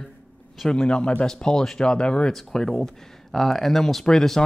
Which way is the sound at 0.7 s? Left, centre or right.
Centre.